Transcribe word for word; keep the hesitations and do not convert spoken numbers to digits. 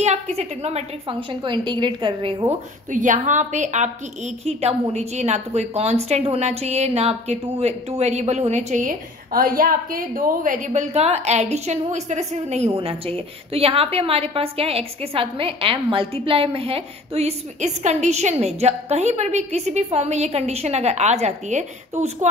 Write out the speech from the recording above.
आप किसी trigonometric function को इंटीग्रेट कर रहे हो तो यहाँ पे आपकी एक ही टर्म होनी चाहिए, ना तो कोई कांस्टेंट होना चाहिए, ना आपके to to variable होने चाहिए या आपके दो वेरिएबल का एडिशन हो, इस तरह से नहीं होना चाहिए। तो यहाँ पे हमारे पास क्या है, x के साथ में m multiply में है, तो इस इस कंडीशन में जब कहीं पर भी किसी भी फॉर्म में ये कंडीशन अगर आ जाती है तो उसको।